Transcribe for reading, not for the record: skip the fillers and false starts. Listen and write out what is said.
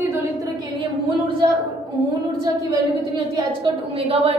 दोलित्र के लिए मूल ऊर्जा की वैल्यू कितनी होती है, h cut omega by